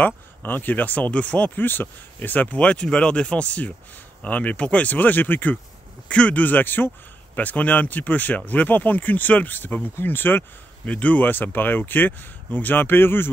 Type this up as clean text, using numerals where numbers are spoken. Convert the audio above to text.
Hein, qui est versé en deux fois en plus, et ça pourrait être une valeur défensive. Hein, mais pourquoi? C'est pour ça que j'ai pris que deux actions, parce qu'on est un petit peu cher. Je voulais pas en prendre qu'une seule, parce que c'était pas beaucoup une seule, mais deux, ouais, ça me paraît ok. Donc j'ai un PRU.